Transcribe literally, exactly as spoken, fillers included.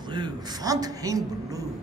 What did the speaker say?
Bleu, Fontainebleau.